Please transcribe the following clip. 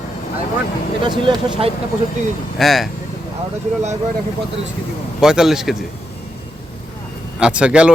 এটা ছিল 160 না 65 কেজি। হ্যাঁ। আর ওটা ছিল live weight 145 KG. 45 KG. আচ্ছা, গেল।